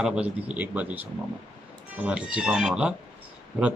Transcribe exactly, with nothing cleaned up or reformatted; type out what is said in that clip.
बजीदेखि एक बजीसम्ममा तपाईँहरूले चिपाउनु होला। र।